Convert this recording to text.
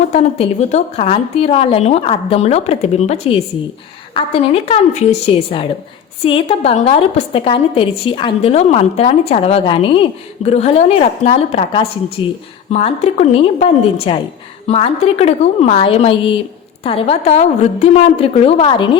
తన తెలివితో కాంతిరాళ్లను అద్దంలో ప్రతిబింబ చేసి అతనిని కన్ఫ్యూజ్ చేశాడు. సీత బంగారు పుస్తకాన్ని తెరిచి అందులో మంత్రాన్ని చదవగానే గృహలోని రత్నాలు ప్రకాశించి మాంత్రికుణ్ణి బంధించాయి. మాంత్రికుడుకు మాయమయ్యి తర్వాత వృద్ధి మాంత్రికుడు వారిని